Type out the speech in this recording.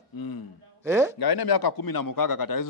Eh? Ng'alina emyaka 16 kati.